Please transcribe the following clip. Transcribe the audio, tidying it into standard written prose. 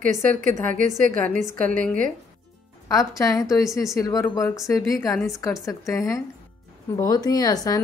केसर के धागे से गार्निश कर लेंगे। आप चाहें तो इसे सिल्वर वर्क से भी गार्निश कर सकते हैं। बहुत ही आसान।